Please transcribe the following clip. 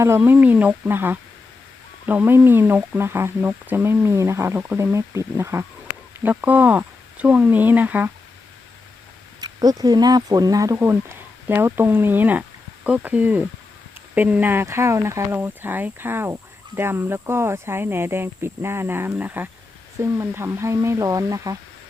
เราไม่มีนกนะคะ เราไม่มีนกนะคะ นกจะไม่มีนะคะ เราก็เลยไม่ปิดนะคะ แล้วก็ช่วงนี้นะคะ ก็คือหน้าฝนนะคะทุกคน แล้วตรงนี้น่ะก็คือเป็นนาข้าวนะคะ เราใช้ข้าวดำแล้วก็ใช้แหนแดงปิดหน้าน้ำนะคะ ซึ่งมันทำให้ไม่ร้อนนะคะ